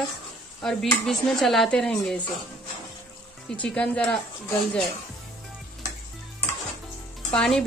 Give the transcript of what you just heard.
और बीच बीच में चलाते रहेंगे इसे कि चिकन ज़रा गल जाए। पानी।